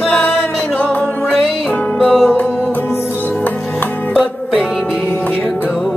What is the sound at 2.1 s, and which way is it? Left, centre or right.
Music, centre.